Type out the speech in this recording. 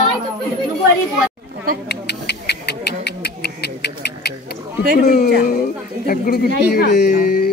അക്കുടു കുട്ടിയുടെ.